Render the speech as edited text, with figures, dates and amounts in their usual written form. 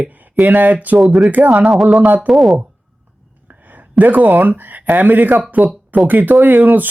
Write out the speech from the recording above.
এনায়েত চৌধুরীকে আনা হলো না তো? দেখুন, আমেরিকা প্রকৃতই ইউনূস।